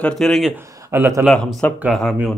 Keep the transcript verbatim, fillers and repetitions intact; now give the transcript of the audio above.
करते रहेंगे। अल्लाह ताला हम सब का हामी।